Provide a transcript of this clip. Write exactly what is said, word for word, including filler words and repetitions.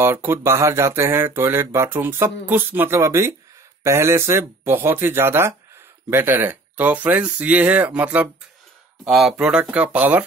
और खुद बाहर जाते हैं, टॉयलेट बाथरूम सब कुछ मतलब अभी पहले से बहुत ही ज्यादा बेटर है। तो फ्रेंड्स ये है मतलब प्रोडक्ट का पावर।